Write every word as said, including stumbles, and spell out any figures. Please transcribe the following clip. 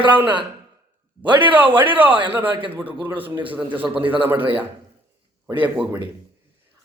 ಅವನ್ನ ಬಡಿರೋ ಹೊಡಿರೋ ಎಲ್ಲ ಮೇಲೆ ಕೆದ್ಬಿಟ್ರು. ಗುರುಗಳು ಸುಮ್ಮನೆ ಇರ್ಸದಂತೆ, ಸ್ವಲ್ಪ ನಿಧಾನ ಮಾಡ್ರಯ್ಯ, ಹೊಡಿಯಕ್ಕೆ ಹೋಗ್ಬೇಡಿ.